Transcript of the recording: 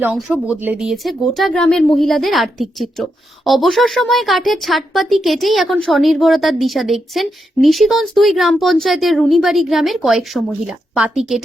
অংশ বদলে দিয়েছে গোটা গ্রামের মহিলাদের আর্থিক চিত্র। অবসর সময়ে কাঠের ছাটপাতি কেটেই এখন স্বনির্ভরতার দিশা দেখছেন নিশিগঞ্জ 2 গ্রাম পঞ্চায়েতের রুনিবাড়ি গ্রামের কয়েকশো মহিলা। পাতি কেটে